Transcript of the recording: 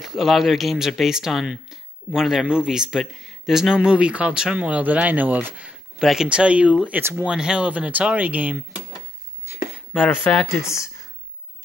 A lot of their games are based on one of their movies, but there's no movie called Turmoil that I know of. But I can tell you it's one hell of an Atari game. Matter of fact, it's